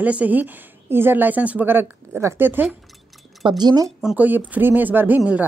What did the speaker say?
पहले से ही ईजर लाइसेंस वगैरह रखते थे पबजी में, उनको ये फ्री में इस बार भी मिल रहा।